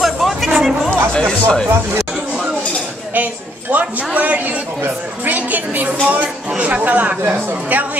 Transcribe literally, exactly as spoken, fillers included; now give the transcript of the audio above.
For bom, tem que ser bom. É isso aí. And what were you drinking before Chakalaka? Tell him.